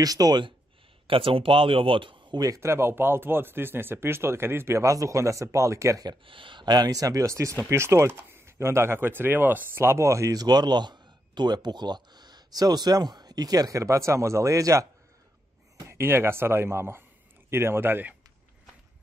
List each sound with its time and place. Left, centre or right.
0.0 s speech: right
1.0 s speech: right
2.4 s speech: right
4.8 s speech: right
6.0 s speech: right
10.4 s speech: right
15.9 s speech: right